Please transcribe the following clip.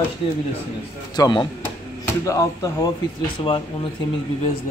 Başlayabilirsiniz. Tamam. Şurada altta hava filtresi var. Onu temiz bir bezle.